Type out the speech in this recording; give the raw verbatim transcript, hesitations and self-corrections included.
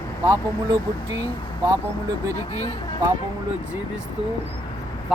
పాపములో పుట్టి, పాపములో పెరిగి, పాపములో జీవిస్తూ.